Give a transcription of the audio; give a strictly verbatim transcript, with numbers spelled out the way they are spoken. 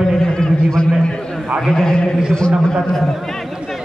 नहीं, कभी भी जीवन में आगे जाने के पीछे मुड़ना पड़ता है।